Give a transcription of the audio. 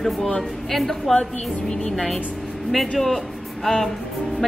And the quality is really nice. Medyo